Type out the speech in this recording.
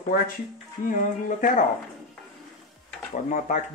Corte em ângulo lateral. Pode notar que